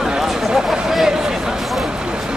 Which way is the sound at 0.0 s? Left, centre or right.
Centre.